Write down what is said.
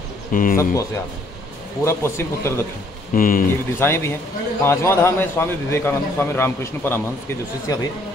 सब कोसे आते हैं, पूरा पश्चिम उत्तर दक्षिण, ये भी दिशाएं भी हैं। पांचवा धाम है स्वामी विवेकानंद, स्वामी रामकृष्ण परमहंस के जो शिष्य थे।